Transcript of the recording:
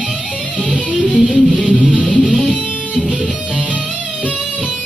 (no speech)